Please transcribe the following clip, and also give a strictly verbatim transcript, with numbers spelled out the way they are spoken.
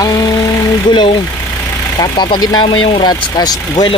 Ang gulong, papagitna mo yung rats, tapos buwelo.